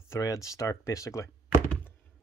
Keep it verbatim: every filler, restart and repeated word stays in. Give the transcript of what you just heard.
Thread start basically.